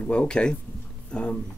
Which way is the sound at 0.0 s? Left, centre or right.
Centre.